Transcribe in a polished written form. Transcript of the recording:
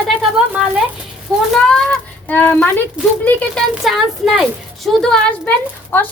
দেখাবো মালে কোনো মানে ডুপ্লিকেটের চান্স নাই, শুধু আসবেন।